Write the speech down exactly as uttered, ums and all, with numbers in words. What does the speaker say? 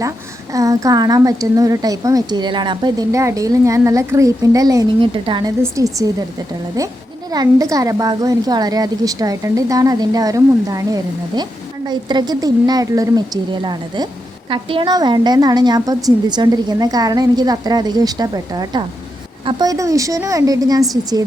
കാണാൻ പറ്റുന്ന ഒരു ടൈപ്പ് മെറ്റീരിയലാണ്. അപ്പോൾ ഇതിന്റെ അടിയിൽ ഞാൻ നല്ല ക്രീപ്പിന്റെ ലൈനിങ് ഇട്ടിട്ടാണ് ഇത് സ്റ്റിച്ച് ചെയ്തെടുത്തിട്ടുള്ളത്. ഇതിന്റെ രണ്ട് കരഭാഗവും എനിക്ക് വളരെയധികം ഇഷ്ടമായിട്ടുണ്ട്. ഇതാണ് അതിന്റെ ആ ഒരു മുന്താണി വരുന്നത്. കണ്ടോ, ഇത്രയ്ക്ക് തിന്നായിട്ടുള്ളൊരു മെറ്റീരിയലാണിത്. കട്ട് ചെയ്യണോ വേണ്ടതെന്നാണ് ഞാൻ ഇപ്പോൾ ചിന്തിച്ചുകൊണ്ടിരിക്കുന്നത്. കാരണം എനിക്കിത് അത്രയധികം ഇഷ്ടപ്പെട്ടു കേട്ടോ. അപ്പോൾ ഇത് വിഷുവിന് വേണ്ടിയിട്ട് ഞാൻ സ്റ്റിച്ച് ചെയ്ത്.